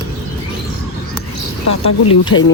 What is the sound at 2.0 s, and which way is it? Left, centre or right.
Speech, left.